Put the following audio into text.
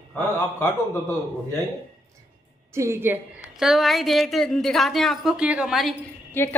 हाँ आप काटो, हम तब तो उठ जाएंगे। ठीक है चलो भाई, देखते दिखाते हैं आपको केक, हमारी केक।